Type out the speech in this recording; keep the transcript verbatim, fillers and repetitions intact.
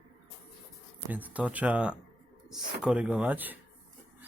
Więc to trzeba skorygować.